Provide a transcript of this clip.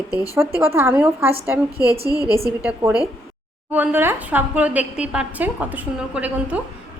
সত্যি কথা, আমিও ফার্স্ট টাইম খেয়েছি রেসিপিটা করে। বন্ধুরা, সবগুলো দেখতেই পাচ্ছেন কত সুন্দর করে কিন্তু।